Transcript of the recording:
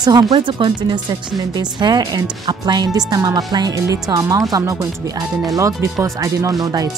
So I'm going to continue sectioning this hair and applying. This time I'm applying a little amount. I'm not going to be adding a lot because I did not know that it